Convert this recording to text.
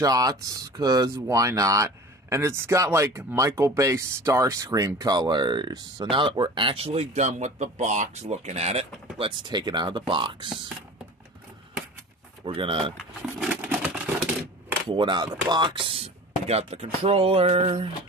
Shots, because why not? And it's got like Michael Bay Starscream colors. So now that we're actually done with the box looking at it, let's take it out of the box. We're gonna pull it out of the box. We got the controller.